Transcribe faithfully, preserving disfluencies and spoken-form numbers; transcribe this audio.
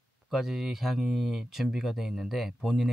가지 향이 준비가 되어 있는데 본인의.